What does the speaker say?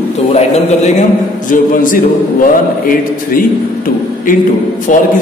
तो वो write down कर लेंगे हम 0.01832 इंटू 4 की।